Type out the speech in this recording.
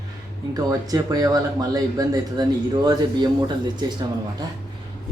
ఇంకా వచ్చే పోయే వాళ్ళకి మళ్ళీ ఇబ్బంది అవుతుందని ఈరోజే బియ్యం మూటలు తెచ్చేసినాం అనమాట.